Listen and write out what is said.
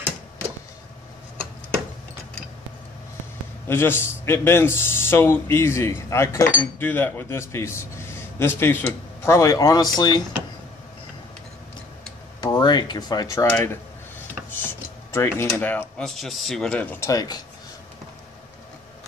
It bends so easy. I couldn't do that with this piece. This piece would probably honestly break if I tried straightening it out. Let's just see what it'll take.